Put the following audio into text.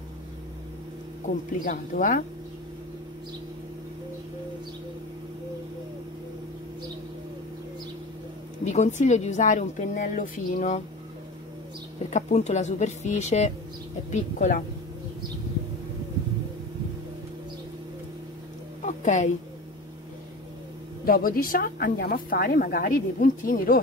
Complicato, eh? Vi consiglio di usare un pennello fino perché appunto la superficie è piccola. Ok, dopo di ciò andiamo a fare magari dei puntini rossi.